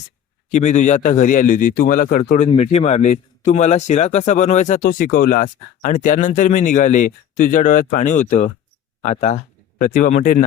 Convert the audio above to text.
की मी तुझ्या आता घरी आली होती, तू मला कडकडून मिठी मारलीस, तू मला शिरा कसा बनवायचा तो शिकवलास आणि त्यानंतर मी निघाले, तुझ्या डोळ्यात पाणी होतं. आता प्रतिभा म्हणते.